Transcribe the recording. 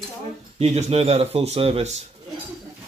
You just know that at full service.